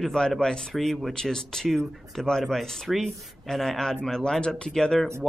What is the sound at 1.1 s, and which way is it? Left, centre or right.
Speech, centre.